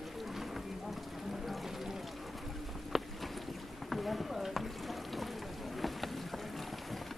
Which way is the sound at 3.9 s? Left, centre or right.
Centre.